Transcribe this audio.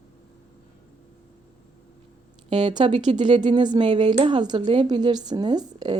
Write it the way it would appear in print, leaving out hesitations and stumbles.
Tabii ki dilediğiniz meyveyle hazırlayabilirsiniz.